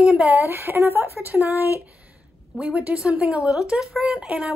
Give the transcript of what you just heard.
In bed, and I thought for tonight we would do something a little different, and I